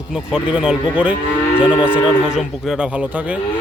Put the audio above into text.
শুকনো খড় দিবেন অল্প করে, যেন বাচ্চাটার হজম প্রক্রিয়াটা ভালো থাকে।